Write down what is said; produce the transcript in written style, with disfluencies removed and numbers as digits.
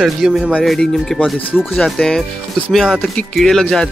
सर्दियों में हमारे एडेनियम के पौधे सूख जाते हैं, उसमें यहाँ तक कि कीड़े लग जाते।